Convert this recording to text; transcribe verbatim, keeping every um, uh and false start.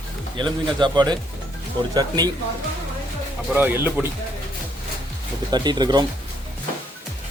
எலுமிச்சங்காய் சாப்பாடு, ஒரு சட்னி, அப்புறம் எள்ளு பொடி இப்படி தட்டிட்டு இருக்கிறோம்.